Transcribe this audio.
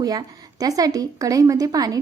त्यासाठी कढईमध्ये पाणी.